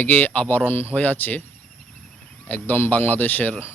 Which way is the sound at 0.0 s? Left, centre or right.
Left.